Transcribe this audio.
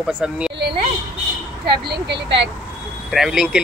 पसंद नहीं। लेना है ट्रैवलिंग के लिए बैग। ट्रैवलिंग के।